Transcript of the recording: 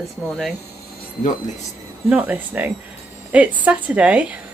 This morning. Not listening. Not listening. It's Saturday.